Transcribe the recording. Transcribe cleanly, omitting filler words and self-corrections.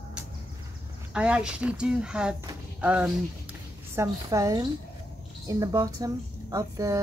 I actually do have some foam in the bottom of the